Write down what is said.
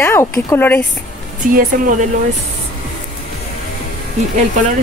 ¿O qué color es? Sí, ese modelo es. Y el color.